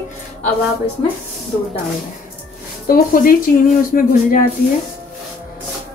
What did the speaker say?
अब आप इसमें दूध डाल दें तो वो खुद ही चीनी उसमें घुल जाती है।